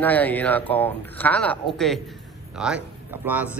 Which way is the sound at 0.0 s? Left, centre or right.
Centre.